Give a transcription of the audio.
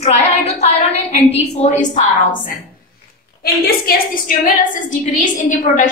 Triiodothyronine and T4 is thyroxine. In this case, the stimulus is decrease in the production.